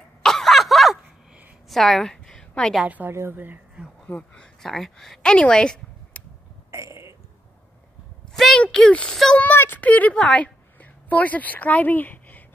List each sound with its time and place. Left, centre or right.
0.2 s cough: centre
1.7 s a sound: centre
3.1 s speech: right
3.8 s speech: centre
4.2 s a woman's voice: centre
6.2 s a sound: left
6.7 s burping: right
8.3 s a sound: centre
8.8 s a woman's voice: centre
9.4 s a woman's voice: left